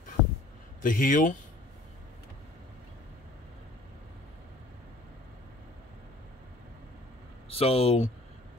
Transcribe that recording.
The heel. So